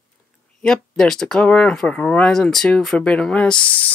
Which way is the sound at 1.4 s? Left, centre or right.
Centre.